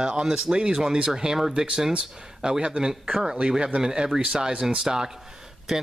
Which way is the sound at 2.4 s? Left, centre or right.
Right.